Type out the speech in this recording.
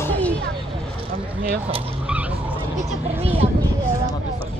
A nije jasno. Biće prvi ako ide.